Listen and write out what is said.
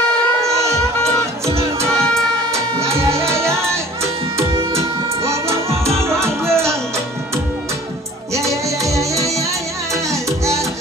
Yeah.